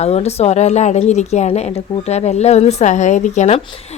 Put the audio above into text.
അതുകൊണ്ട് സ്വരമെല്ലാം അടഞ്ഞിരിക്കുകയാണ്. എന്റെ കൂട്ടുകാരെല്ലാം ഒന്ന് സഹകരിക്കണം.